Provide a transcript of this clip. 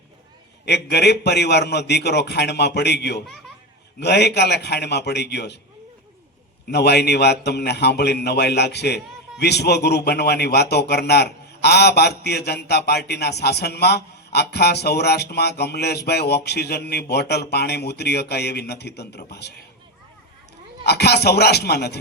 એક ગરીબ પરિવારનો દીકરો ખાણમાં પડી ગયો, ગઈકાલે ખાણમાં પડી ગયો છે. નવાઈની વાત તમને સાંભળીને નવાઈ લાગશે. વિશ્વગુરુ બનવાની વાતો કરનાર આ ભારતીય જનતા પાર્ટીના શાસનમાં આખા સૌરાષ્ટ્રમાં કમલેશભાઈ ઓક્સિજનની બોટલ પાણીમાં ઉતરી શકાય એવી નથી તંત્ર પાસે, આખા સૌરાષ્ટ્રમાં નથી.